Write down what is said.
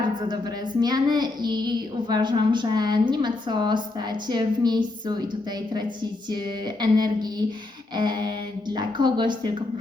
Bardzo dobre zmiany i uważam, że nie ma co stać w miejscu i tutaj tracić energii dla kogoś, tylko po